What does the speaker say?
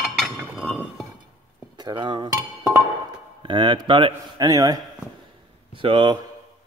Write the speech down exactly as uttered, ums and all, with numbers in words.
Ta-da. That's about it. Anyway, so.